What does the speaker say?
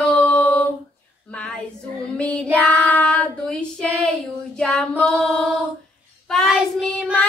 Mais humilhado e cheio de amor, faz-me mais.